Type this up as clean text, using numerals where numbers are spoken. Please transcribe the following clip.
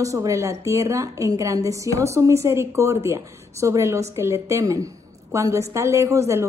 Sobre la tierra, engrandeció su misericordia sobre los que le temen. Cuando está lejos de los